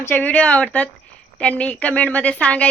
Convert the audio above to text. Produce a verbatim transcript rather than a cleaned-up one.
आमच्या व्हिडिओ आवडतात त्यांनी कमेंटमध्ये सांगायचं.